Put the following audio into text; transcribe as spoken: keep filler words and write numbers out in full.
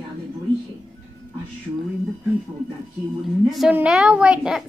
So now, right now,